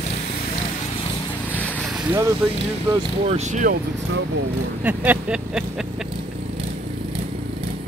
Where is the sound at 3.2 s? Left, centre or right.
Right.